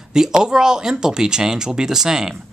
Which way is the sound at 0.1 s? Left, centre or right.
Centre.